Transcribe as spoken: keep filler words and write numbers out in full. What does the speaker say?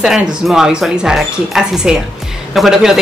Instagram, entonces me voy a visualizar aquí, así sea. Me acuerdo que yo